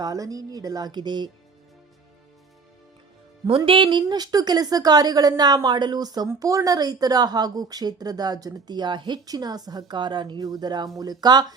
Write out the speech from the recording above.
ಚಾಲನೆ ನೀಡಲಾಗಿದೆ. ಮುಂದೆ ಇನ್ನಷ್ಟು ಕೆಲಸ ಕಾರ್ಯಗಳನ್ನು ಮಾಡಲು ಸಂಪೂರ್ಣ ರೈತರ ಹಾಗೂ ಕ್ಷೇತ್ರದ ಜನತೆಯ ಹೆಚ್ಚಿನ ಸಹಕಾರ ನೀಡುವುದರ ಮೂಲಕ.